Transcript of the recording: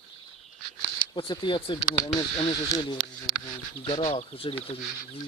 Вот святые отцы, они же жили в горах, жили там.